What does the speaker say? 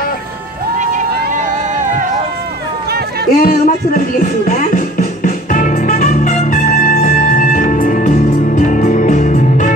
예, 음악 틀어드리겠습니다.